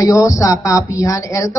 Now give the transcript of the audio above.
Kayo sa Kapihan El.